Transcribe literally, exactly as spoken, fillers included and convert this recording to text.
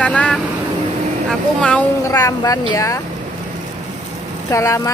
Karena aku mau ngeramban ya. Udah lama.